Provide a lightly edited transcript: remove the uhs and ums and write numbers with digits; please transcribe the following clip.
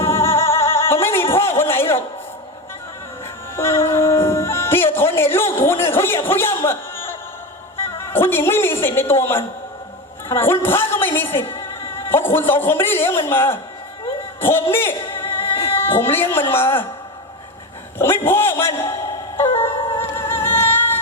มันไม่มีพ่อคนไหนหรอก ที่จะทนเห็นลูกคนอื่นเขาเหยียบเขาย่ำอ่ะ คุณหญิงไม่มีสิทธิ์ในตัวมัน ทำไม คุณพระก็ไม่มีสิทธิ์ เพราะคุณสองคนไม่ได้เลี้ยงมันมา ผมนี่ ผมเลี้ยงมันมา ผมเป็นพ่อมัน